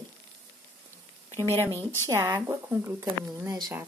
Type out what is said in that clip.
Primeiramente, água com glutamina já